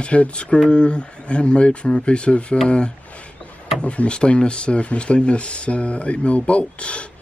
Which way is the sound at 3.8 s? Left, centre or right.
Left.